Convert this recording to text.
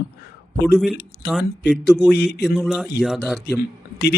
ഒടുവിൽ താൻ പെട്ടുപോയി എന്നുള്ള യാഥാർത്ഥ്യം.